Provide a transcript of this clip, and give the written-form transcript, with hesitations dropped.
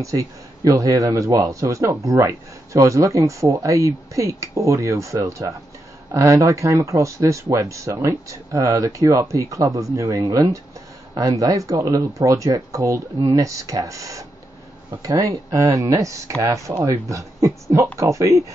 Frequency, you'll hear them as well. So it's not great. So I was looking for a peak audio filter, and I came across this website, the QRP Club of New England, and they've got a little project called Nescafé. Okay, and Nescafé, I believe it's not coffee.